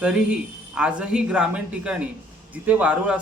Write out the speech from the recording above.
तरीही आजही ग्रामीण ठिकाणी जिथे वारूळ.